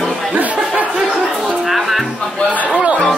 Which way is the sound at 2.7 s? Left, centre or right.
Right.